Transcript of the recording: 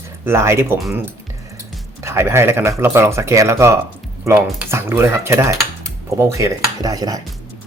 ไลน์ที่ผม ถ่ายไปให้แล้วกันนะเราไปลองสแกนแล้วก็ลองสั่งดูนะครับ ใช้ได้ ผมว่าโอเคเลยใช้ได้ใช้ได้